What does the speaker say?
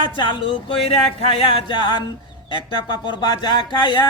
চালু কইরা খায়া যান, একটা পাপড় ভাজা খায়া।